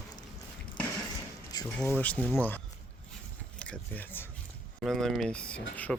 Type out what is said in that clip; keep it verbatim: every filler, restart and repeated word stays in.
Чого лиш нема. Капець. Ми на місці. Що?